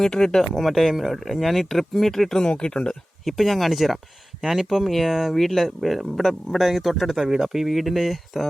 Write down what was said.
Metre ഇട്ട് മറ്റേ ഞാൻ ഈ ട്രിപ്പ് മീറ്റർ ഇട്ട് നോക്കിയിട്ടുണ്ട്. ഇപ്പം ഞാൻ കാണിച്ചു തരാം. ഞാനിപ്പം വീട്ടിൽ ഇവിടെ തൊട്ടടുത്ത വീട്. അപ്പോൾ ഈ വീടിന്റെ